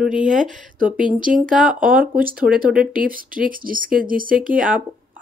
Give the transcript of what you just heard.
है। तो पिंचिंग का और कुछ थोड़े थोड़े टिप्स ट्रिक्स जिससे कि आप।